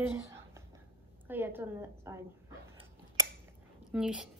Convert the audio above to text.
Oh yeah, it's on that side. New.